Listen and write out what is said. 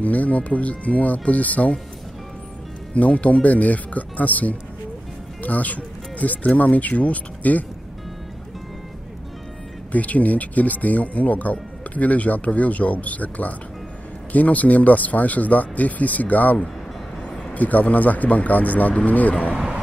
Né, numa posição não tão benéfica assim. Acho extremamente justo e pertinente que eles tenham um local privilegiado para ver os jogos, é claro. Quem não se lembra das faixas da Efici Galo, ficava nas arquibancadas lá do Mineirão.